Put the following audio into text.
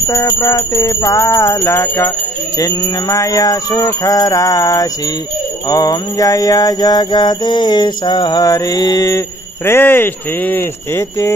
प्रतिपालक चिन्मय सुखराशि। ॐ जय जगदीश हरे। सृष्टि स्थिति।